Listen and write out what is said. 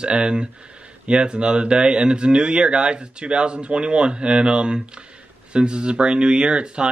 And yeah, it's another day, and it's a new year, guys. It's 2021, and since it's a brand new year, it's time.